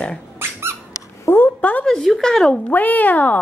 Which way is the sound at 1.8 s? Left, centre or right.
Centre.